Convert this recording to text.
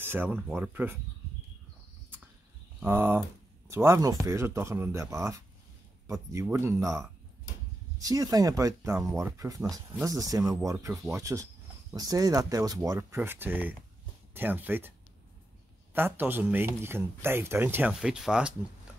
7 waterproof. So I have no fears of ducking into a bath, but you wouldn't see the thing about waterproofness, and this is the same with waterproof watches. Let's say that there was waterproof to 10 feet. That doesn't mean you can dive down 10 feet fast and